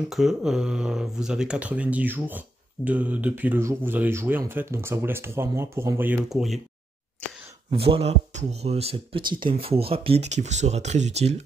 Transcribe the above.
Que vous avez 90 jours depuis le jour où vous avez joué en fait, donc ça vous laisse 3 mois pour envoyer le courrier. Voilà pour cette petite info rapide qui vous sera très utile.